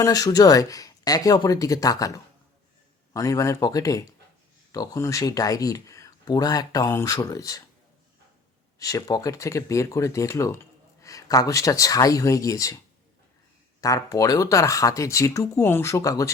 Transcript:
আর সুজয় একে অপরের দিকে তাকালো। অনির্বাণের পকেটে তখনও সেই ডায়েরির পোড়া একটা অংশ রয়েছে। সে পকেট থেকে বের করে দেখল কাগজটা ছাই হয়ে গিয়েছে। তারপরেও তার হাতে যেটুকু অংশ কাগজে।